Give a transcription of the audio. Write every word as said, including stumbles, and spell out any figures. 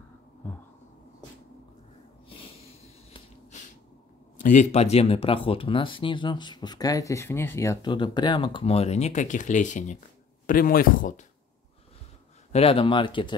Здесь подземный проход у нас снизу. Спускаетесь вниз и оттуда прямо к морю. Никаких лесенок. Прямой вход. Рядом маркет.